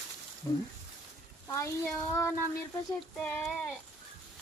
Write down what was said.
అయ్యో, నా మిరప చెట్టే.